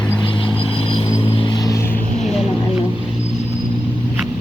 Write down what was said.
Ganda ng ano.